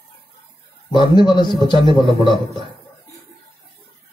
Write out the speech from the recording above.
मारने वाला से बचाने वाला बड़ा होता है।